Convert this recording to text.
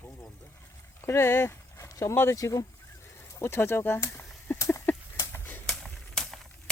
너무 더운데? 그래. 저 엄마도 지금 옷 젖어가.